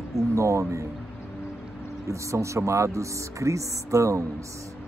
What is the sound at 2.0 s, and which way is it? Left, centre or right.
Speech, right.